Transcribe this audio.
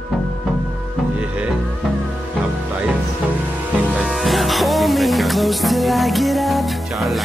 ये है half tiles 3 by Hold me close till I get up. 4।